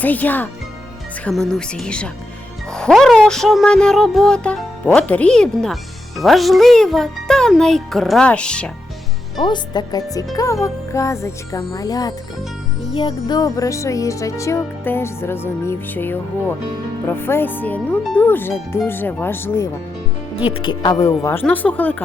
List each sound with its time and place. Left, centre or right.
0.0 s speech: centre
9.4 s speech: centre